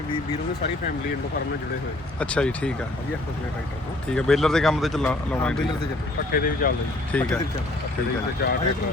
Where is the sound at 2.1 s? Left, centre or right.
Centre.